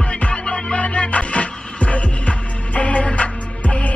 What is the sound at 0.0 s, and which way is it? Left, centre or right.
Music, left.